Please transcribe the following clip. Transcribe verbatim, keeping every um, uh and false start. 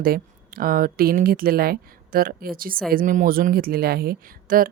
टीन घेतलेला आहे, तर याची साईज मी मोजून घेतलेली आहे. तर.